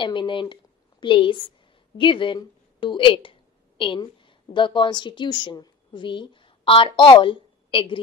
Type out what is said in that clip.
Place given to it in the Constitution. We are all agree.